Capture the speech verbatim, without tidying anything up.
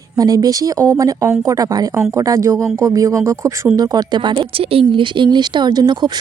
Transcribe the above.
মানে বেশি ও মানে অঙ্কটা পারে, অঙ্কটা যোগ অঙ্ক বিয়োগ অঙ্ক খুব সুন্দর করতে পারে। হচ্ছে ইংলিশ, ইংলিশটা ওর জন্য খুব।